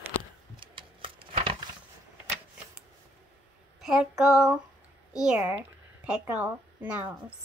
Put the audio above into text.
Pickle ear, pickle nose.